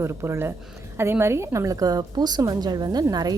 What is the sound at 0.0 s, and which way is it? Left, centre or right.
A woman's voice, right.